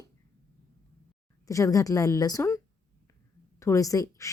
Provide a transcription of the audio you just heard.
त्याच्यात घातला आहे लसूण, थोडेसे.